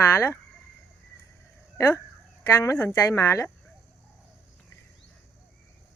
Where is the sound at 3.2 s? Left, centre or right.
Left.